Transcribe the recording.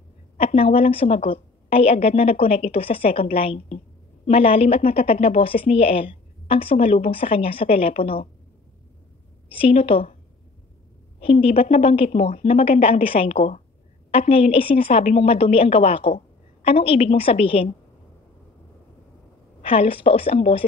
At nang walang sumagot, ay agad na nag-connect ito sa second line. Malalim at matatag na boses ni Yael ang sumalubong sa kanya sa telepono. Sino to? Hindi ba't nabanggit mo na maganda ang design ko? At ngayon ay sinasabi mong madumi ang gawa ko? Anong ibig mong sabihin? Halos paos ang boses.